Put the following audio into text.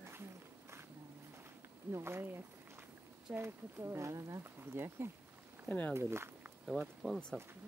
Много е як. Чайката. Да. Видях я. Те няма да липне. Елате по-насам.